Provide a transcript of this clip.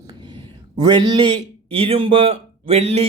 വെള്ളി, ഇരുമ്പ്, വെള്ളി.